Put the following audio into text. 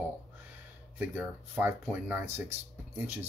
I think they're 5.96 inches.